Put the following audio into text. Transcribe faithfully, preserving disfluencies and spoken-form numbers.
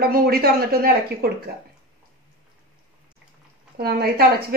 മൂടി തുറന്നിട്ടൊന്ന് ഇളക്കി കൊടുക്കുക. അപ്പോൾ നന്നായി തിളച്ച്.